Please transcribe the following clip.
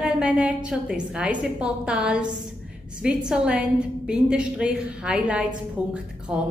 Manager des Reiseportals switzerland-highlights.com.